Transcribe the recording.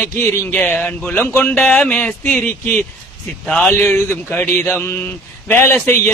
நினைக்கிறீங்க? அன்புலம் கொண்ட மேஸ்திரிக்கு சித்தால் எழுதும் கடிதம். வேலை செய்ய.